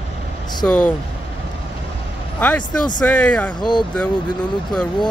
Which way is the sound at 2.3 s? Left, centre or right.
Centre.